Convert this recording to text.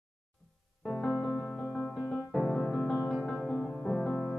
(no speech)